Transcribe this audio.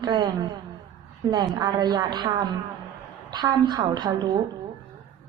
กร่ง แหล่งอารยธรรม ถ้ำเขาทะลุ